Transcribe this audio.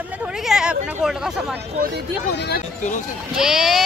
हमने थोड़ी गिराया अपना गोल्ड का सामान। खो देती है, खोने का। ये।